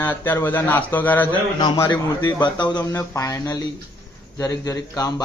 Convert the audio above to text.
અત્યારે બધા નાસ્તો કરે છે અને અમારી મૂર્તિ બતાવું તમને. ફાઇનલી જરીક જરીક કામ.